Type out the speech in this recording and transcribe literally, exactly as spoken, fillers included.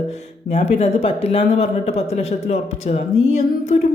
ഞാൻ പിന്നെ അത് പറ്റില്ല എന്ന് പറഞ്ഞിട്ട് പത്ത് ലക്ഷത്തിൽ ഉറപ്പിച്ചതാണ്. നീ എന്തൊരു.